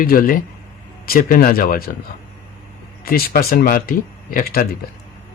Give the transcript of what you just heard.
জলে চেপে না যাওয়ার জন্য 30% মাটি এক্সট্রা দিবেন।